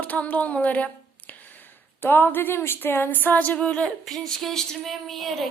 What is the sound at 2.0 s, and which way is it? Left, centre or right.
Speech, left.